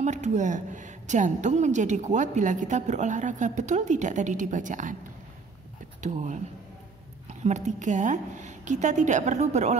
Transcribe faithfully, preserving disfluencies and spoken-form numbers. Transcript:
Nomor dua, jantung menjadi kuat bila kita berolahraga. Betul tidak tadi di bacaan? Betul. Nomor tiga, kita tidak perlu berolahraga.